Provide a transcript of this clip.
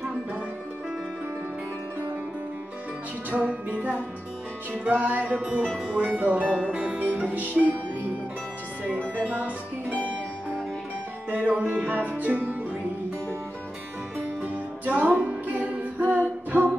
Come back. She told me that she'd write a book with all the things she'd need to save them asking. They'd only have to read. Don't give her